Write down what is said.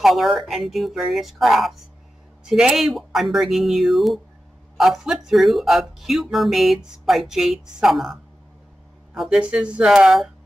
Color and do various crafts. Today I'm bringing you a flip through of Cute Mermaids by Jade Summer. Now this is a